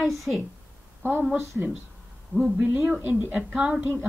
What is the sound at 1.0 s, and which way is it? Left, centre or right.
Speech, right.